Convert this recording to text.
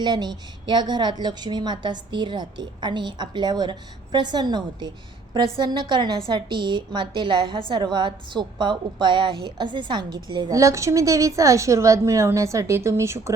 केल्याने या घरात लक्ष्मी माता स्थिर राहते आणि आपल्यावर प्रसन्न होते. प्रसन्न करण्यासाठी मातेला हा सर्वात सोपा उपाय आहे असे सांगितले जाते. लक्ष्मी देवीचा आशीर्वाद मिळवण्यासाठी तुम्ही शुक्र.